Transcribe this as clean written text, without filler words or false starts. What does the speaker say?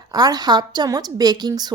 আর half চামচ baking.